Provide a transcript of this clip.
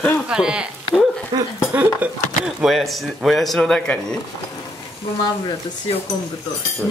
これ。もやしの中にごま油と塩昆布と。